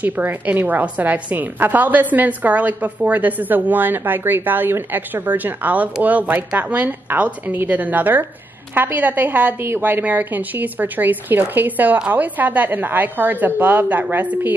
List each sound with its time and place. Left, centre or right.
0.0 s a woman's voice: right